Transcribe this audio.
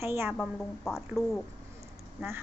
ให้ยาบำรุงปอดลูก นะคะ